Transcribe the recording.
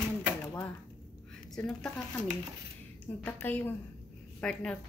Ng dalawa. So, nagtaka kami. Nagtaka yung partner.